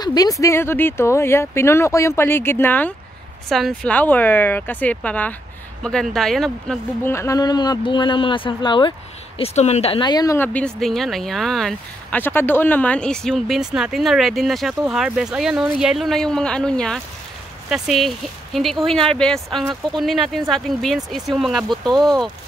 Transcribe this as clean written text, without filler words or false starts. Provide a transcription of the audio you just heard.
Beans din ito dito. Yeah, pinuno ko yung paligid ng sunflower kasi para maganda. Ayan, nagbubunga, ano ng mga bunga ng mga sunflower is tumanda na. Ayan, mga beans din yan. Ayan. At saka doon naman is yung beans natin na ready na siya to harvest. Ayan oh, yellow na yung mga ano niya. Kasi hindi ko hinarvest. Ang kukunin natin sa ating beans is yung mga buto.